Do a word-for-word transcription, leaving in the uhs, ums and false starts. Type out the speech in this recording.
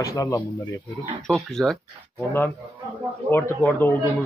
Araçlarla bunları yapıyoruz. Çok güzel. Ondan artık orada olduğumuz.